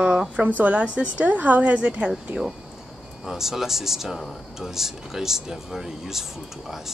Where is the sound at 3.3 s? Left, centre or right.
Centre.